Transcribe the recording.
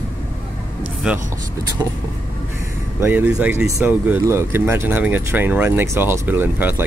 The hospital. Like, it is actually so good. Look, imagine having a train right next to a hospital in Perth.